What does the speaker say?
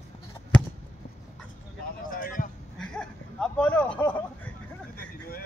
अब बोलो।